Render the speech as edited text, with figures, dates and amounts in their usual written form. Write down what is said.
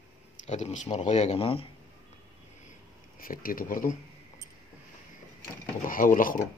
ادي المسمار اهو يا جماعة، فكيته برضو وبحاول اخرج.